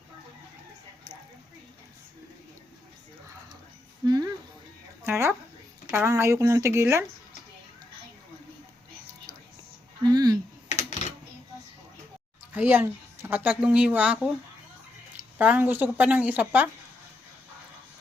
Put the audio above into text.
Sarap. Parang ayoko nang tigilan. Ayan, nakatatlong hiwa ako. Parang gusto ko pa ng isa pa.